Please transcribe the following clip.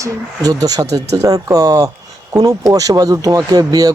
যুদ্ধের সাথে। তো যাই হোক, কোনো প্রবাসী বাজু তোমাকে বিয়ে।